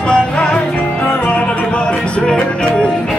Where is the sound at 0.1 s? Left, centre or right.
Centre.